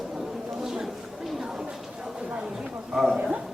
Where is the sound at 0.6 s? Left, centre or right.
Centre.